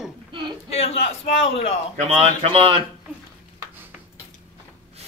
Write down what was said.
He has not smiled at all. Come on, come on.